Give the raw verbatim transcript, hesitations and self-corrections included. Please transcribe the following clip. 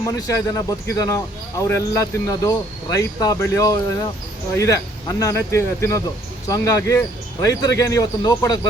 ಮನುಷ್ಯ ಇದನ್ನ ಬದುಕಿದಾನೋ ಅವರೆಲ್ಲ ತಿನ್ನೋದು ರೈತ ಬೆಳೆಯೋ ಏನೋ ಇದೆ ಅನ್ನನೇ ತಿ- ತಿನ್ನೋದು. ಸೊ ಹಂಗಾಗಿ ರೈತರಿಗೇನು ಇವತ್ತು ನೋವು ಕೊಡೋಕೆ.